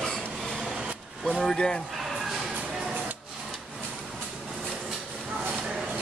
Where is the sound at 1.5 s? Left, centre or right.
Left.